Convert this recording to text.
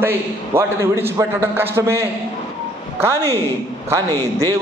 ఉంటాయి, వాటిని విడిచిపెట్టడం కష్టమే. కానీ దేవుని.